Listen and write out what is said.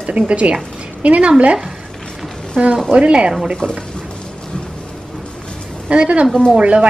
നിങ്ങൾക്ക് ചെയ്യാം. ഇനി നമ്മൾ ഒരു ലെയറും കൂടി കൊടുക്കാം. എന്നിട്ട് നമുക്ക് മുകളിൽ.